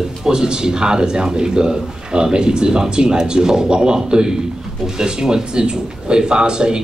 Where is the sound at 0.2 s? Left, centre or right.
Centre.